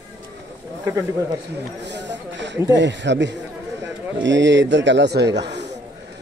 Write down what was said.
ఇంకా 25%. नहीं, अभी ये इधर कैलाश होएगा।